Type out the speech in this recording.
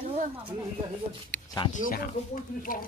जानोसै जोंहा।